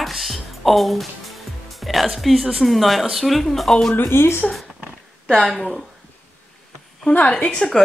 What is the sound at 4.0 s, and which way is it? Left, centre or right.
Speech, left.